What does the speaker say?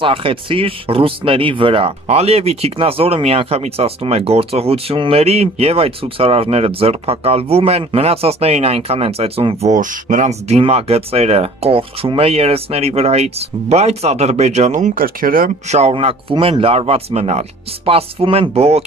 Ծախեցիր ռուսների վրա։ Ալիևի թիկնազորը միանգամից անցնում է գործողությունների եւ այդ ցուցարարները ձերբակալվում են, մնացածներին այնքան են ծեծում, որ նրանց դիմագծերը կորչում է երեսների վրայից, բայց Ադրբեջանում կրքերը շարունակվում են լարված մնալ։ Սպասվում են բողոքի։